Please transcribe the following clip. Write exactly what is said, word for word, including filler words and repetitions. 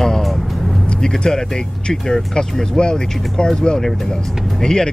Um, you could tell that they treat their customers well, they treat the cars well, and everything else. And he had a